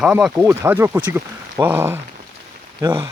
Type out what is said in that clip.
다 맞고 다 좋고 지금. 와, 야.